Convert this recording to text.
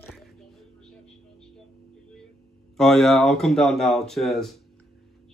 Oh yeah, I'll come down now. Cheers.